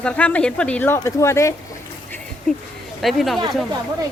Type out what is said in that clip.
สารคามมาเห็นพอดีเลาะไปทั่วเด้ ไปพี่น้องไปชม